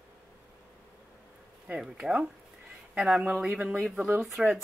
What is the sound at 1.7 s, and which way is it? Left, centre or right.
Speech, centre.